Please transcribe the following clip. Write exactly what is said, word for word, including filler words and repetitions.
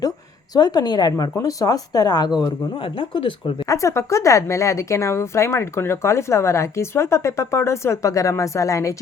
ಸ್ವಲ್ಪ ನೀರು ಆ್ಯಡ್ ಮಾಡಿಕೊಂಡು ಸಾಸ್ ಥರ ಆಗೋವರೆಗೂ ಅದನ್ನ ಕುದಿಸ್ಕೊಳ್ಬೇಕು. ಅದು ಸ್ವಲ್ಪ ಕುದ್ದಾದ್ಮೇಲೆ ಅದಕ್ಕೆ ನಾವು ಫ್ರೈ ಮಾಡಿ ಇಟ್ಕೊಂಡಿರೋ ಕಾಲಿಫ್ಲವರ್ ಹಾಕಿ, ಸ್ವಲ್ಪ ಪೆಪ್ಪರ್ ಪೌಡರ್, ಸ್ವಲ್ಪ ಗರಂ ಮಸಾಲ ಆ್ಯಂಡ್.